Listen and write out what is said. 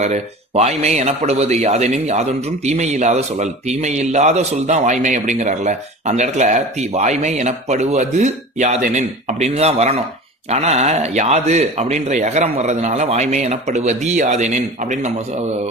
வாய்மை எனப்படுவது யாதெனின் யாதொன்றும் தீமை இல்லாத சொல்லல். தீமை இல்லாத சொல் தான் வாய்மை அப்படிங்கிறார்ல. அந்த இடத்துல வாய்மை எனப்படுவது யாதெனின் அப்படின்னு தான் வரணும். ஆனா யாது அப்படின்ற யகரம் வர்றதுனால வாய்மை எனப்படுவது யாதெனின் அப்படின்னு நம்ம